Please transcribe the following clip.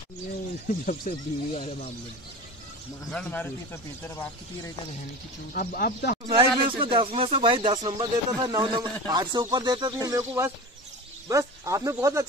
ये जब से बीवी वाले मामले में। हमारे पीता पीतर बाप की पी रही था बहन की चूत। अब तो भाई मैं उसको 10 में से भाई 10 नंबर देता था, 9 नंबर 8 से ऊपर देता था मेरे को। बस बस आपने बहुत अच्छा।